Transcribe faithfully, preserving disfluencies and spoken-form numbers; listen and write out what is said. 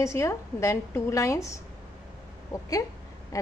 Is here, then two lines, okay.